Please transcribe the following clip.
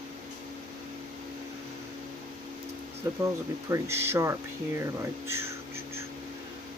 It's supposed to be pretty sharp here, like.